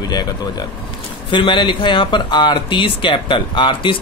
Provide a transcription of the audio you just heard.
भी जाएगा 2000। फिर मैंने लिखा यहाँ पर आरतीस कैपिटल। आरतीस।